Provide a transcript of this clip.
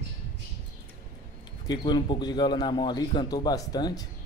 Fiquei com ele um pouco de gaiola na mão ali, cantou bastante.